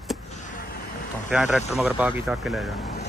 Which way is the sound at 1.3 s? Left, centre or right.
Centre.